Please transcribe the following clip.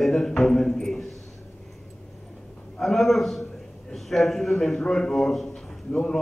Bennett Coleman case. Another stratagem employed was known